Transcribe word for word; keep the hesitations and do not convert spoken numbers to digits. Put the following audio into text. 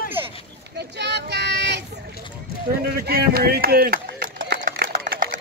Good job, guys. Turn to the camera, Ethan.